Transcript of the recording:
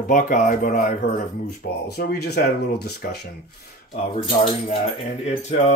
Buckeye, but I've heard of moose balls. So we just had a little discussion regarding that, and it.